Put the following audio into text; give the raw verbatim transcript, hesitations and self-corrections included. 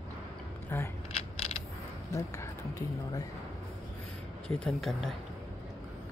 Đây, tất cả thông tin nó đây, trên thân cần đây.